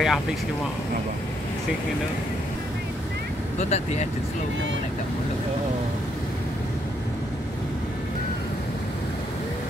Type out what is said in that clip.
Apik sih mau. Apa? Sing ngene. Engko tak diedit slow mo nek gak ngono. Heeh.